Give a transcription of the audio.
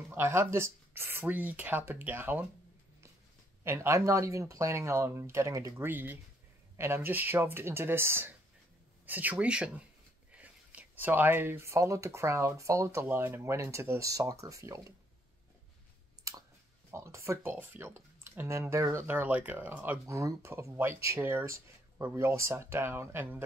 I have this free cap and gown, and I'm not even planning on getting a degree, and I'm just shoved into this situation. So I followed the crowd, followed the line, and went into the soccer field, the football field. And then there are like a group of white chairs where we all sat down, and